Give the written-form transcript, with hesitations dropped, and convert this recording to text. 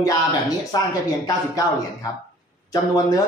ยาแบบนี้สร้างแค่เพียง 99 เหรียญครับจำนวนเนื้อ